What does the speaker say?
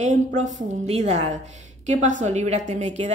En profundidad. ¿Qué pasó, Libra? Te me quedaste.